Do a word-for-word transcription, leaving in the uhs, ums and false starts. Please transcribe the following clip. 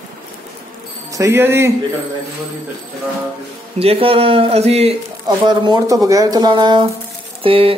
صحیح ہے جی۔ جیکر مینوئلی چلاؤنا؟ جیکر اسیں آپاں ریموٹ توں بغیر چلاؤنا آ تے۔